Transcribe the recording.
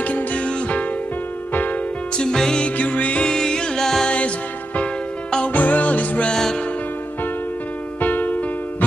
Can do to make you realize our world is wrapped.